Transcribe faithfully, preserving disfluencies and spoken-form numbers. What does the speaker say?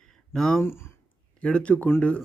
நாம் எடுத்துக்கொண்டு.